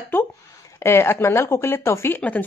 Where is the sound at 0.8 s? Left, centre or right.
Left.